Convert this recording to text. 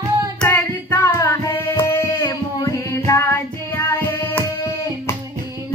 करता है, मोहे लाज आए।